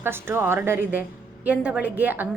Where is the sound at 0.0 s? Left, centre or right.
Right.